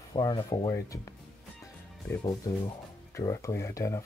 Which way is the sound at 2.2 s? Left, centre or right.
Centre.